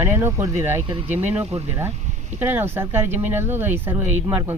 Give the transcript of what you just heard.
ಮನೆಯೂ ಕೊಡ್ದಿರ, ಈ ಕಡೆ ಜಮೀನು ಕೊಡ್ದಿರ, ಈ ಕಡೆ ನಾವು ಸರ್ಕಾರಿ ಜಮೀನಲ್ಲೂ ಈ ಸರ್ವೆ ಇದು ಮಾಡ್ಕೊತ.